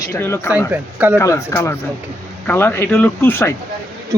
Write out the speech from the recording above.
এটা হলো Sign pen, colour pencil. Colour pen, colour. এটা হলো টু সাইড।